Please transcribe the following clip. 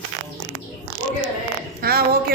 Okay தானே? ஆ, okay.